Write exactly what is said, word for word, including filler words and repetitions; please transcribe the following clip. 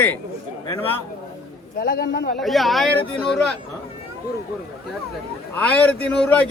வேணுமா ஐயா? ஆயிரத்தி நூறு ரூபா, ஆயிரத்தி நூறு ரூபாய்.